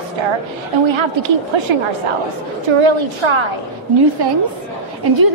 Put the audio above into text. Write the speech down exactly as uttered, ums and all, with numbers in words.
And we have to keep pushing ourselves to really try new things and do.